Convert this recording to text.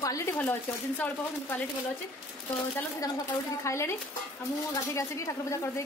Quality ଭଲ ଅଛି, ଜିନିଷ ଅଳ୍ପ ହଉ କିନ୍ତୁ କ୍ୱାଲିଟି ଭଲ ଅଛି। ତ ଚାଲନ୍ତୁ, ସେ ଜଣ ସକାଳୁ ଉଠିକି ଖାଇଲେଣି ଆଉ ମୁଁ ଗାଧେଇକି ଆସିକି ଠାକୁର ପୂଜା କରିଦେଇକି।